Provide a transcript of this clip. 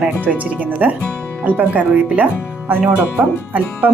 എടുത്തു വെച്ചിരിക്കുന്നത്. അല്പം കറിവേപ്പില, അതിനോടൊപ്പം അല്പം